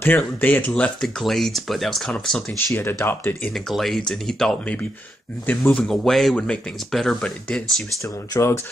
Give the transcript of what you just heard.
Apparently they had left the Glades, but that was kind of something she had adopted in the Glades, and he thought maybe them moving away would make things better, but it didn't. She was still on drugs.